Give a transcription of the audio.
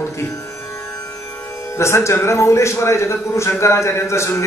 मूर्ती. जसं चंद्रमौलेश्वर आहे जगद्गुरु शंकराचार्यांचा.